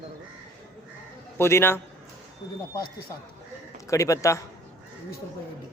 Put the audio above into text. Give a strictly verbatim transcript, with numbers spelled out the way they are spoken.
पुदिना? पुदिना पाच ते सात. कढीपत्ता? वीस रुपये गड्डी.